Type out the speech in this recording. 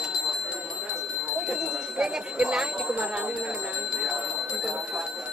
Genah di Kumaran, genah.